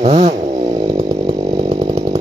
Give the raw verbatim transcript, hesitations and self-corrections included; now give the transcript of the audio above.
(no speech)